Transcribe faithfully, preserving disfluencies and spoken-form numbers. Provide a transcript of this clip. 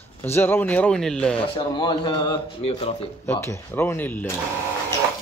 زين، روني روني ال pressure مالها مية وثلاثين. okay، روني ال.